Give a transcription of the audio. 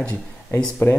É expressa.